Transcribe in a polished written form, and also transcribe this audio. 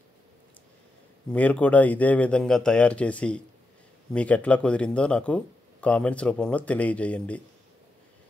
మీరు కూడా ఇదే విధంగా తయారు చేసి మీకు ఎట్లా కుదిరిందో నాకు కామెంట్స్ రూపంలో తెలియజేయండి.